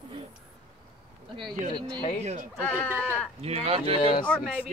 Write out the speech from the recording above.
Okay, are you kidding me? Taped? You need Yes. Or maybe.